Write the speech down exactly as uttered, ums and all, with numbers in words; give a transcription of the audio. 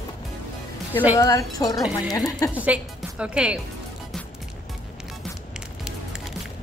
Sí. Que le va a dar chorro mañana. Sí, ok.